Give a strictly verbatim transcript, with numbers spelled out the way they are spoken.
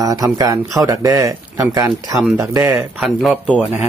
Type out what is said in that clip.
ทำการเข้าดักแด้ทำการทำดักแด้พันรอบตัวนะฮะ